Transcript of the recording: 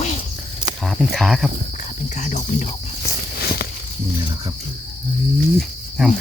ขาเป็นขาครับ ขาเป็นขาดอกเป็นดอก นี่แหละครับ งาม.